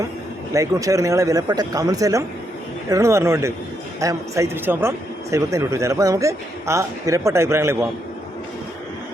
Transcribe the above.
ലൈക്കും ഷെയറും നിങ്ങളെ വിലപ്പെട്ട കമൻസ് എല്ലാം ഇടണമെന്ന് പറഞ്ഞുകൊണ്ട് I am Saith Vishwam from Saibhakthan YouTube channel. അപ്പോൾ നമുക്ക് ആ വിലപ്പെട്ട അഭിപ്രായങ്ങളിലേക്ക് പോകാം.